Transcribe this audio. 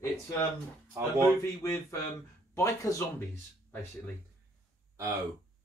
It's a movie with biker zombies, basically. Oh.